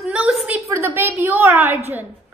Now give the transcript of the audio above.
No sleep for the baby or Arjun.